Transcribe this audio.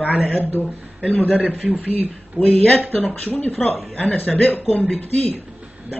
على قده، المدرب فيه وفيه، وإياك تناقشوني في رأيي، أنا سابقكم بكتير. ده.